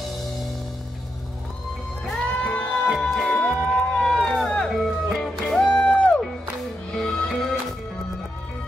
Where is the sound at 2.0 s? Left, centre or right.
Centre.